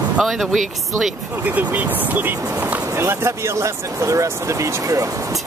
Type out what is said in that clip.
Only the weak sleep. Only the weak sleep. And let that be a lesson for the rest of the beach crew.